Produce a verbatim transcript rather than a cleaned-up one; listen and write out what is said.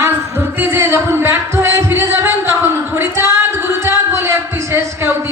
মাছ ধরতে যেয়ে যখন ব্যর্থ হয়ে ফিরে যাবেন, তখন হরিচাঁদ গুরুচাঁদ বলে একটি শেষ কেউ।